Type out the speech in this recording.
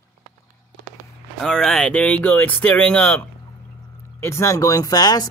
All right, there you go. It's stirring up. It's not going fast,